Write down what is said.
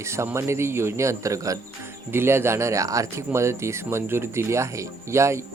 सन्मान निधी योजनेअंतर्गत दिल्या जाणाऱ्या आर्थिक मदतीस मंजुरी दिली आहे. या.